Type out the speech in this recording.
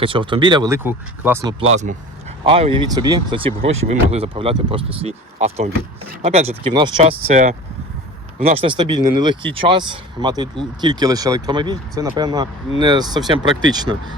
Цього автомобіля велику класну плазму. А уявіть собі, за ці гроші ви могли заправляти просто свій автомобіль. Опять же таки, в наш час це в наш нестабільний, нелегкий час мати тільки лише електромобіль, це, напевно, не зовсім практично.